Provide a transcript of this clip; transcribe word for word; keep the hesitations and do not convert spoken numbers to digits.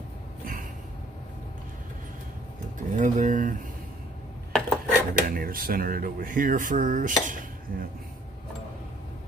Get the other. Maybe I need to center it over here first. Yeah.